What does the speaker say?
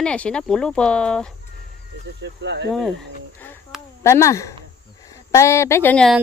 Nè, xin nó bù lúc bò. Bé mà. Bé bé cho nhà.